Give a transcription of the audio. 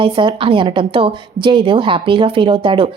Sir అని అనటంతో జయదేవ్ హ్యాపీగా feel అవుతాడు.